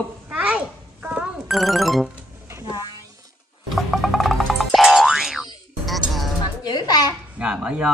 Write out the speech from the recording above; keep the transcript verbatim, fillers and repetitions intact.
Đây, con. Rồi. Mạnh dữ ta. Rồi bỏ vô.